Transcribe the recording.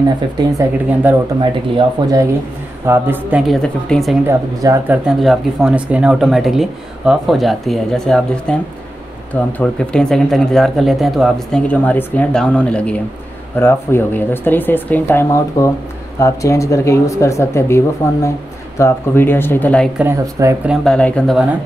15 second के अंदर automatically off हो जाएगी। आप देख सकते हैं कि जैसे 15 सेकंड आप इंतज़ार करते हैं तो जो आपकी फ़ोन स्क्रीन है ऑटोमेटिकली ऑफ हो जाती है। जैसे आप देखते हैं तो हम थोड़े 15 सेकंड तक इंतज़ार कर लेते हैं तो आप देखते हैं कि जो हमारी स्क्रीन है डाउन होने लगी है और ऑफ हुई हो गई है। तो इस तरीके से screen time out को आप चेंज करके यूज़ कर सकते हैं वीवो फ़ोन में। तो आपको वीडियो अच्छी लगी तो लाइक करें, सब्सक्राइब करें, बेल आइकन दबाना।